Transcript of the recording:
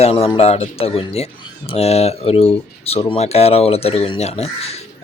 ഇതാണ് നമ്മുടെ അടുത്ത കുഞ്ഞ്. ഒരു സുറുമക്കാര പോലത്തെ ഒരു കുഞ്ഞാണ്.